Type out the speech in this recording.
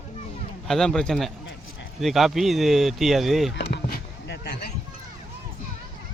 அதுதான் பிரச்சனை. இது காப்பி, இது டீ. அது. ஆமாங்க, இந்த தரேன்.